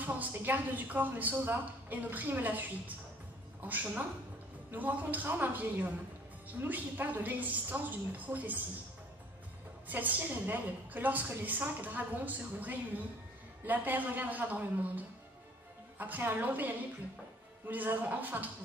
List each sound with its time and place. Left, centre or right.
0.0 s a woman's voice: right
3.6 s a woman's voice: right
9.8 s a woman's voice: right